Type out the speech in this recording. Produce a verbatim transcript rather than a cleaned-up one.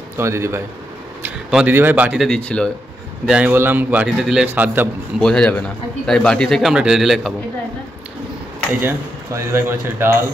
তোমার দিদিভাই তোমার দিদিভাই বাটিতে দিচ্ছিল, দিয়ে আমি বললাম বাটিতে দিলে স্বাদটা বোঝা যাবে না, তাই বাটি থেকে আমরা ঢেলে ঢেলে খাবো। এই যে তোমার দিদিভাই করেছে ডাল।